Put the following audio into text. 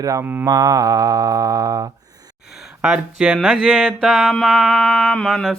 అర్చన చేతమా మనసు.